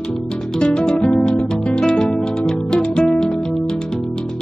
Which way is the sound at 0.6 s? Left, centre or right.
Centre.